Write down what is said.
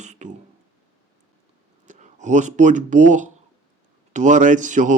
Господь Бог, Творець всього.